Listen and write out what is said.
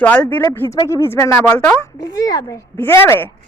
জল দিলে ভিজবে কি ভিজবে না বলতো? ভিজে যাবে। ভিজে যাবে?